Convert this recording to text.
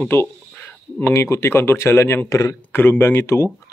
Untuk mengikuti kontur jalan yang bergelombang itu.